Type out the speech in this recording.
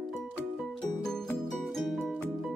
(no speech)